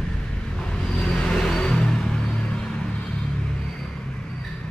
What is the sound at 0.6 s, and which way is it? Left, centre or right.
Vehicle, centre.